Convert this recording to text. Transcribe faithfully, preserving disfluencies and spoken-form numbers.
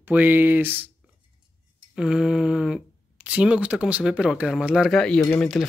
Pues mmm, sí me gusta cómo se ve, pero va a quedar más larga y obviamente le